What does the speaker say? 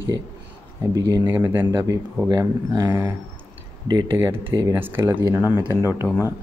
එකේ begin එක මෙතනට අපි ප්‍රෝග්‍රෑම් ඩේට් එක යටතේ වෙනස් කරලා තියෙනවා නම් මෙතනට ඔටෝම.